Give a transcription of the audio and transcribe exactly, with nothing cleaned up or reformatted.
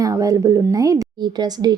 Available ఉన్నాయి. ఈ dress.